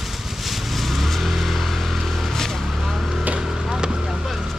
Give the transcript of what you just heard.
两份。